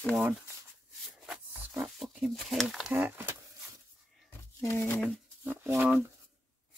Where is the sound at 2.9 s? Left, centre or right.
Right.